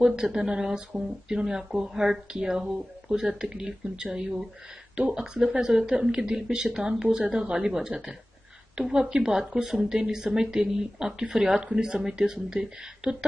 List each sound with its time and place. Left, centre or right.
0.0 s speech: centre
8.8 s speech: centre